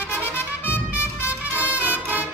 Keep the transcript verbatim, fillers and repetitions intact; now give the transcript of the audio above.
(no speech)